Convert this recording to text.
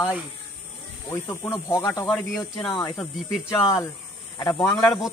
ভাই ওইসব কোনো ভগা টগার বিয়ে হচ্ছে না, এসব দ্বীপের চাল। একটা বাংলার।